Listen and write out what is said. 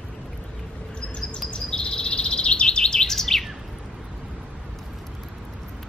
(no speech)